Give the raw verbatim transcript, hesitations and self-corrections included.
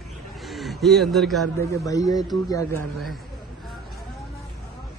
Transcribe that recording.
ये अंदर कर दे कि भाई ये तू क्या कर रहा है।